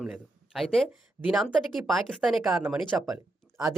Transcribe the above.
లేదు. అయితే దీని అంతటికీ పాకిస్తానే కారణమని చెప్పాలి. అదే.